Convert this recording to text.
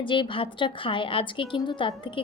যে ভাতটা খায় আজকে কিন্তু তার থেকে।